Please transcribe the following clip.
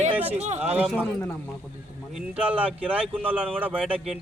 ఆగమ్మా. ఇంట్లో కిరాయికున్న వాళ్ళని కూడా బయటకు.